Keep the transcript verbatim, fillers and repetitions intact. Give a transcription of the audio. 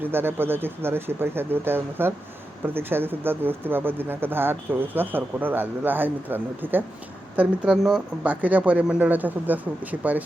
या पदाची सुधारित शिफारस यादी व त्यानुसार प्रतीक्षा यादीसुद्धा दुरुस्तीबाबत दिनांक दहा आठ चोवीसला सर्क्युलर आलेला आहे मित्रांनो. ठीक आहे. तर मित्रांनो, बाकीच्या परिमंडळाच्या सुद्धा शिफारशी.